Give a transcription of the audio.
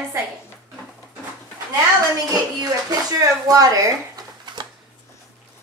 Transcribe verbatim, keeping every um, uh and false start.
A second. Now let me get you a pitcher of water.